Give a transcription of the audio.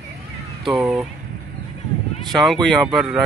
तो शाम को यहाँ पर।